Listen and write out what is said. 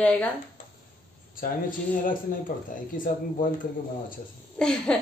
जाएगा। चाय में चीनी अलग से नहीं पड़ता, एक ही साथ में बॉईल करके बनाओ अच्छा से।